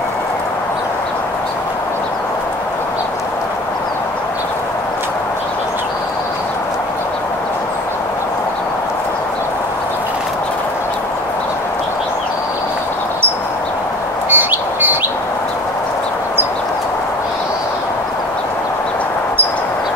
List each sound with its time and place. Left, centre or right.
14.3 s bird: right